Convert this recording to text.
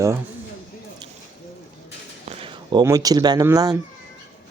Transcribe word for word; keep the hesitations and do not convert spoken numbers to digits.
O kill benim lan.